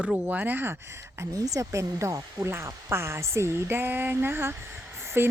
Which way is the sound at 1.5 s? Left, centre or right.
Right.